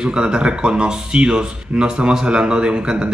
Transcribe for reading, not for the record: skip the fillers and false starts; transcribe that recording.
Son cantantes reconocidos, no estamos hablando de un cantante.